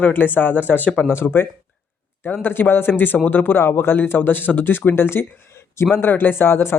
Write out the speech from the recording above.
भेटले 6450 रुपये. त्यानंतरची बाजार समिती समुद्रपूर, आवक आलेली 1437 क्विंटलची, किमान दर भेटले 6700.